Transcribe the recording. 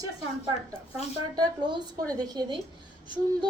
Front পার্টটা close করে দেখিয়ে দিই, সুন্দর।